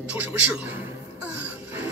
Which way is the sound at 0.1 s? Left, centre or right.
Right.